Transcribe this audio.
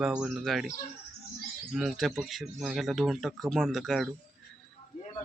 भावानं गाडी. मग त्या पक्षी मग ह्याला 2 टक्के बांधलं काढू.